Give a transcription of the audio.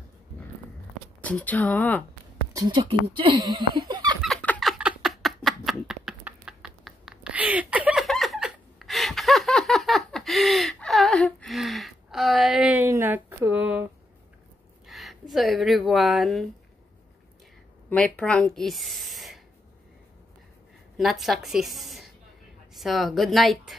진짜, 진짜 괜찮. Ay, naku. So everyone, my prank is not success. So, good night.